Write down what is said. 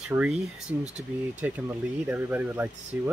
3 seems to be taking the lead. Everybody would like to see.